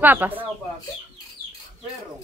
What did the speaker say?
Papas.